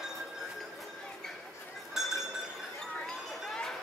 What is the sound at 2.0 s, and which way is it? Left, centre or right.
Clink, centre.